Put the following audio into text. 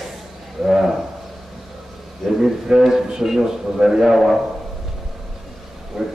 Ah. 2013, biso nyonso tozali awa.